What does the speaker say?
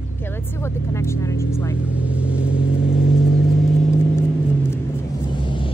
Okay, let's see what the connection energy is like.